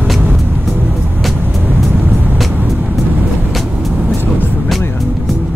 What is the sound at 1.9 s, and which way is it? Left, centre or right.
Vehicle, right.